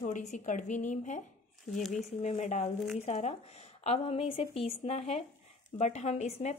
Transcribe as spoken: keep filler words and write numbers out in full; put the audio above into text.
थोड़ी सी कड़वी नीम है, ये भी इसी में मैं डाल दूँगी सारा। अब हमें इसे पीसना है, बट हम इसमें।